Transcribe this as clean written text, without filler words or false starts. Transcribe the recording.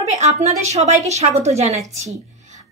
আপনাদের সবাইকে স্বাগত জানাচ্ছি।